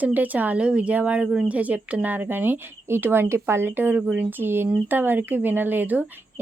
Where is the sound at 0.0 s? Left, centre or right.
Right.